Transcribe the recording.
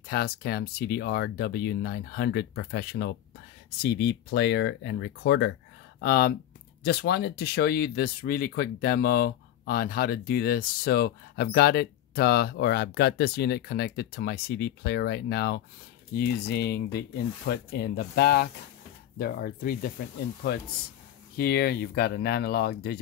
Tascam CDR W900 professional CD player and recorder. Just wanted to show you this really quick demo on how to do this. So I've got it, or I've got this unit connected to my CD player right now using the input in the back. There are three different inputs here. You've got an analog, digital,